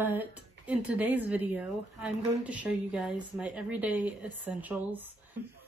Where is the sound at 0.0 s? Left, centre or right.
Centre.